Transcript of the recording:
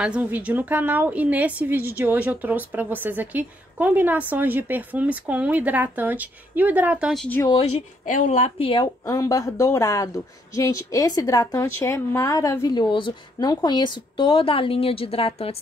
Mais um vídeo no canal e nesse vídeo de hoje eu trouxe para vocês aqui combinações de perfumes com um hidratante, e o hidratante de hoje é o Lapiel Âmbar Dourado. Gente, esse hidratante é maravilhoso, não conheço toda a linha de hidratantes.